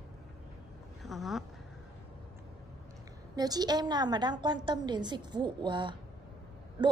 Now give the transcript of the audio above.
Đó. Nếu chị em nào mà đang quan tâm đến dịch vụ.